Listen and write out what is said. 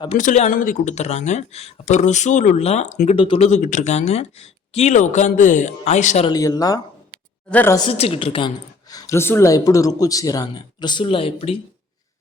அப்படின்னு சொல்லி அனுமதி கொடுத்துட்றாங்க. அப்போ ரசூலுல்லா இங்கிட்டு தொழுதுகிட்டு இருக்காங்க, கீழே உட்காந்து ஆயிஷா ரலியல்லாஹு அதை ரசிச்சுக்கிட்டு இருக்காங்க. ரசூல்லா எப்படி ருக்கு செய்கிறாங்க, ரசூல்லா எப்படி